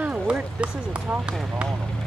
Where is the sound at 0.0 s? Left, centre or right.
Centre.